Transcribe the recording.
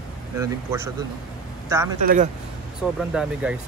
Meron din Porsche dun, no? Dami talaga. Sobrang dami, guys.